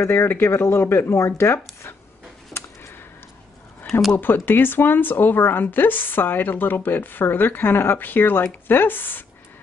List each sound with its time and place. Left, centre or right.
0.0 s speech: left
1.2 s speech: left
3.9 s speech: left